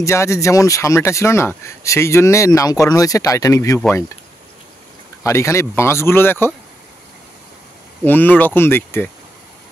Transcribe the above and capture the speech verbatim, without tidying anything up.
জাহাজের যেমন সামনেটা ছিল না, সেই জন্যে নামকরণ হয়েছে Titanic view point. আর এখানে বাঁশগুলো দেখো, অন্য রকম দেখতে।